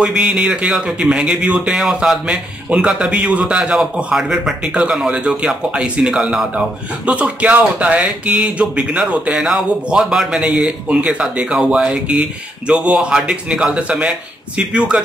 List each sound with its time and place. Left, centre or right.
0.0 s speech: centre